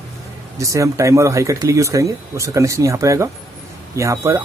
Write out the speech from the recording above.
जिसे हम टाइमर और हाई कट के लिए यूज़ करेंगे, उसका कनेक्शन यहाँ पर आएगा। यहाँ पर।